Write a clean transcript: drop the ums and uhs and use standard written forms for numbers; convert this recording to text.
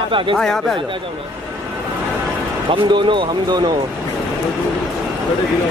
हाँ यहाँ पे आ जाओ। हम दोनों, हम दोनों।